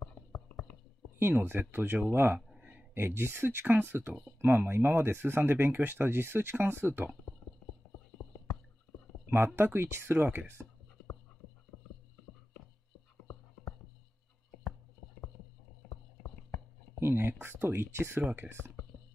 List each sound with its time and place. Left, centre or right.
0.3 s a sound: left
1.3 s speech: right
9.6 s speech: right
15.8 s clip-clop: left
17.0 s speech: right